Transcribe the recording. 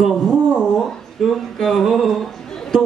कहो. तुम कहो. तो.